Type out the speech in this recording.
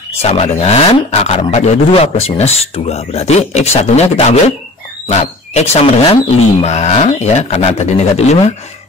Sama dengan akar 4 yaitu 2 plus minus 2. Berarti X1-nya kita ambil, nah, X sama dengan 5 ya, karena tadi negatif 5.